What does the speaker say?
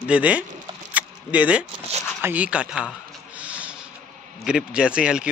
दे दे दे दे, आई काठा। ग्रिप जैसे ही हल्की।